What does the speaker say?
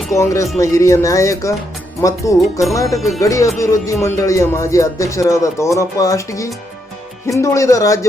ಕಾಂಗ್ರೆಸ್ನ ಹಿರಿಯ ನಾಯಕ ಮತ್ತು ಕರ್ನಾಟಕ ಗಡಿ ಅಭಿವೃದ್ಧಿ ಮಂಡಳಿಯ ಮಾಜಿ ಅಧ್ಯಕ್ಷರಾದ ತೋನಪ್ಪ ಅಷ್ಟಗಿ, ಹಿಂದುಳಿದ ರಾಜ್ಯ.